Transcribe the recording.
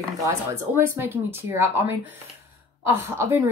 Guys, it's almost making me tear up. I mean, oh, I've been